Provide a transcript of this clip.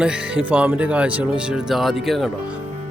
ഈ ഫാമിന്റെ കാഴ്ചകളും വിശേഷം ജാതിക്ക കണ്ടോ?